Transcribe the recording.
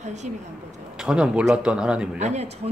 관심이 간 거죠. 전혀 몰랐던 하나님을요? 아니요.